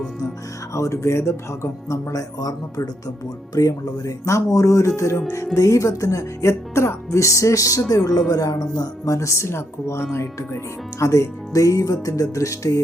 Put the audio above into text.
എന്ന് ആ ഒരു വേദഭാഗം നമ്മളെ ഓർമ്മപ്പെടുത്തുമ്പോൾ, പ്രിയമുള്ളവരെ, നാം ഓരോരുത്തരും ദൈവത്തിന് എത്ര വിശേഷതയുള്ളവരാണെന്ന് മനസ്സിലാക്കുവാനായിട്ട് കഴിയും. അതെ, ദൈവത്തിന്റെ ദൃഷ്ടിയിൽ.